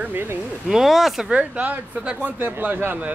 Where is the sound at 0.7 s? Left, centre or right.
Centre.